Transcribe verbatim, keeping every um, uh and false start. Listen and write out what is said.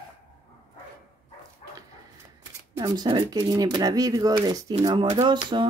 Vamos a ver qué viene para Virgo, destino amoroso.